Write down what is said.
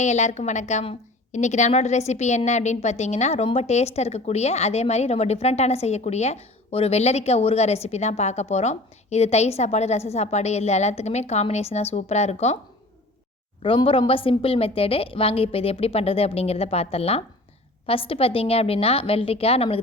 எல்லாருக்கும் வணக்கம். இன்றைக்கி நம்மளோட ரெசிபி என்ன அப்படின்னு பார்த்தீங்கன்னா, ரொம்ப டேஸ்ட்டாக இருக்கக்கூடிய அதே மாதிரி ரொம்ப டிஃப்ரெண்ட்டான செய்யக்கூடிய ஒரு வெள்ளரிக்காய் ஊறுகாய் ரெசிபி தான் பார்க்க போகிறோம். இது தயிர் சாப்பாடு, ரச சாப்பாடு எல்லாத்துக்குமே காம்பினேஷனாக சூப்பராக இருக்கும். ரொம்ப ரொம்ப சிம்பிள் மெத்தேடு. வாங்க இப்போ இது எப்படி பண்ணுறது அப்படிங்கிறத பார்த்துடலாம். ஃபஸ்ட்டு பார்த்தீங்க அப்படின்னா வெள்ளரிக்காய் நம்மளுக்கு